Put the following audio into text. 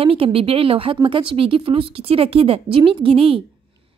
سامي كان بيبيع اللوحات ما كانش بيجيب فلوس كتيرة كده، دي 100 جنيه.